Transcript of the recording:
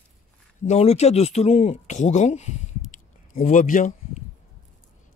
Dans le cas de stolons trop grands, on voit bien.